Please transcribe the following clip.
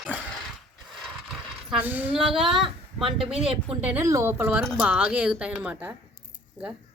సన్నగా మంట మీద వేపుకుంటేనే లోపల వరకు బాగా ఎగుతాయి అన్నమాట. ఇంకా.